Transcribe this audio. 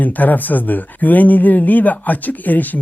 Tarafsızlığı, güvenilirliği ve açık erişimi.